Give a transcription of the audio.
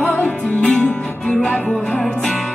To you the right words.